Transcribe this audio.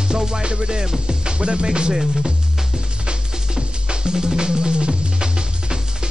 So ride the rhythm with a mixing.